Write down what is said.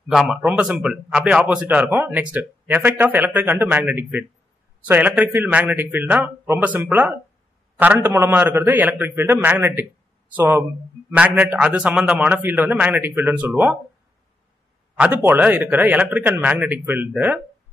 Gamma. ரொம்ப simple, அப்படியே ஆப்போசிட்டா இருக்கும். Next, effect of electric and magnetic field. So electric field, magnetic field தான் ரொம்ப சிம்பிளா கரண்ட் மூலமா இருக்கிறது electric field, magnetic. So magnet அது சம்பந்தமான ஃபீல்டு வந்து மேக்னெட்டிக் ஃபீல்டுன்னு சொல்லுவோம். அது போல இருக்கிற electric and magnetic field.